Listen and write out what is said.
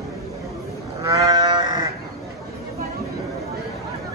(no speech)